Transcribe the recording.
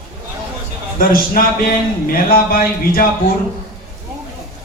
Darshanaben મેલાભાઈ Vijapur.